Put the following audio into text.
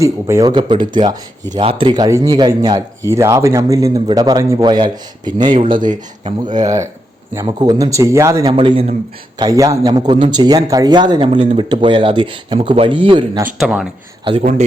ഉപയോഗപ്പെടുത്തുക. ഈ രാത്രി കഴിഞ്ഞു കഴിഞ്ഞാൽ, ഈ രാവ് നമ്മിൽ നിന്നും വിട പറഞ്ഞു പോയാൽ പിന്നെയുള്ളത് നമുക്ക് ഒന്നും ചെയ്യാതെ നമ്മളിൽ നിന്നും നമുക്കൊന്നും ചെയ്യാൻ കഴിയാതെ നമ്മളിൽ നിന്നും വിട്ടുപോയാൽ അത് നമുക്ക് വലിയൊരു നഷ്ടമാണ്. അതുകൊണ്ട്.